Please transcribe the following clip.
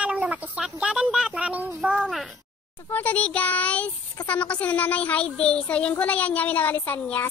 Lalong lumaki siya at gaganda at maraming bunga. So for today guys, kasama ko si Nanay Heidi. So yung gulayan niya, winawalisan niya.